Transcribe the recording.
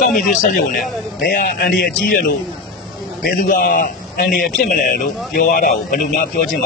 ကျောက်မီးသွေးစက်ရုံနဲ့ဘယ်ဟာအန္တရာယ်ကြီးတယ်လို့ဘယ်သူကအန္တရာယ်ဖြစ်မလဲလို့ပြောရတာကိုဘယ်လိုများပြောချင်ပါ။